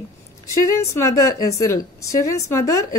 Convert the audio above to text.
Shirin's mother is ill. Shirin's mother